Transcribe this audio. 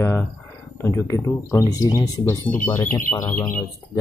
Tunjukin tuh kondisinya sebelah sini tuh baretnya parah banget.